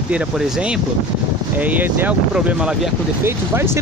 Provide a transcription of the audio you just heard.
Por exemplo, e der algum problema, ela vier com defeito, vai ser